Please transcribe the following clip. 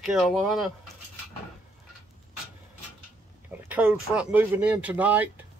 Carolina. Got a cold front moving in tonight.